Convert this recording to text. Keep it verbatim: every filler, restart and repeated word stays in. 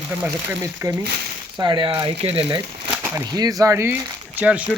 एकदम असं कमीत कमी साड्या हे केलेल्या आहेत. आणि ही साडी चारशे.